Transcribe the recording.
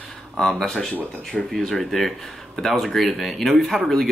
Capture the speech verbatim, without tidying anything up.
Um, that's actually what that trophy is right there. But that was a great event. You know, we've had a really good